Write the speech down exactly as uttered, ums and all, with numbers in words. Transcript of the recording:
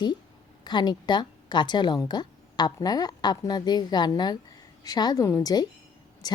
খানিকটা কাঁচা লঙ্কা। আপনারা আপনাদের রান্নার স্বাদ অনুযায়ী।